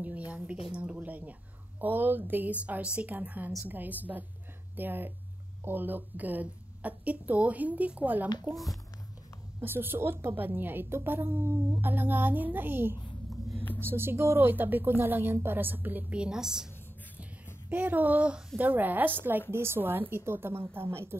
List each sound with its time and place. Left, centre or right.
0.0 s a woman's voice: right
9.6 s a woman's voice: right
16.2 s a woman's voice: centre
17.6 s a woman's voice: right